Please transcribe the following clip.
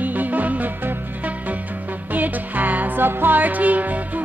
It has a party.